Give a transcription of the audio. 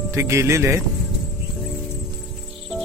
ते गेलेले आहेत.